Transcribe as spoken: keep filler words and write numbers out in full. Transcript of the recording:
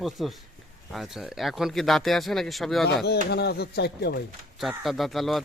প্রস্তুত। আচ্ছা, এখন কি দাঁতে আছে নাকি সবই অদাঁত? দাঁতে এখানে আছে চারটা ভাই। চারটা দাঁতালো।